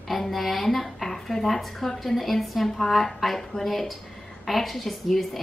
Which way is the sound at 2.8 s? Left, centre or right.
Centre.